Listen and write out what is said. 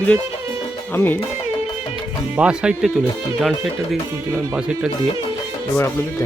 আমি বাঁ সাইডটা চলে এসেছি, ডান সাইডটা দিকে তুলছিলাম, বাঁ সাইডটা দিয়ে এবার আপনাদের।